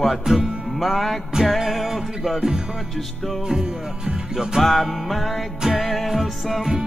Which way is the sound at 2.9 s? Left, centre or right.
Centre.